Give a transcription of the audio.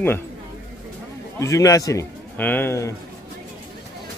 Mı? Üzümler senin. Ha.